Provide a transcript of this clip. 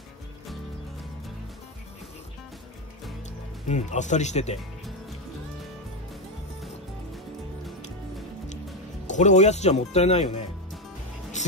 うん、あっさりしてて。これおやつじゃもったいないよね。